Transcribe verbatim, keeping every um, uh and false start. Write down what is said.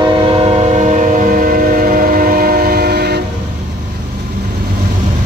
(no speech)